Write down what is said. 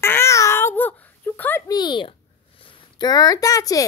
Ow! You cut me! Grr, that's it.